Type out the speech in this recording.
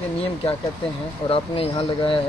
नियम क्या कहते हैं और आपने यहाँ लगाया है।